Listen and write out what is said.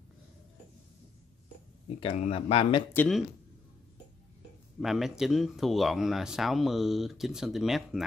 Cái cần là 3m9, 3m9, thu gọn là 69 cm, nặng.